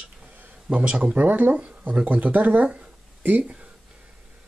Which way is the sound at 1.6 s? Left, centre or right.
Right.